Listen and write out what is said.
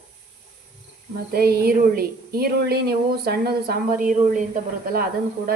ಮತ್ತು ಈರುಳ್ಳಿ ನೀವು ಸಣ್ಣದು ಸಾಂಬಾರು ಈರುಳ್ಳಿ ಅಂತ ಬರುತ್ತಲ್ಲ, ಅದನ್ನು ಕೂಡ.